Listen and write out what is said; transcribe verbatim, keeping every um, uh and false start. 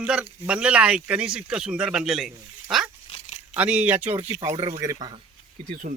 सुंदर बनलेलं आहे, कणीस इतकं सुंदर बनलेलं आहे. हा, आणि याच्यावरची पावडर वगैरे पहा किती सुंदर.